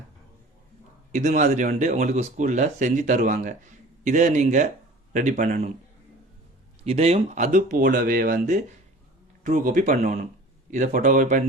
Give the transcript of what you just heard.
இது மாதிரி வந்து உங்களுக்கு ஸ்கூலில் செஞ்சு தருவாங்க. இதை நீங்கள் ரெடி பண்ணணும். இதையும் அது போலவே வந்து ட்ரூ காப்பி பண்ணணும். இதை ஃபோட்டோ காப்பி பண்ணி.